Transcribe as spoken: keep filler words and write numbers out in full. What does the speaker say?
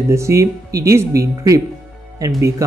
The seam it is being ripped and become.